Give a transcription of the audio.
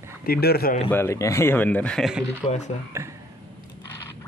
Tidur soalnya. Kebaliknya, iya bener. Jadi puasa.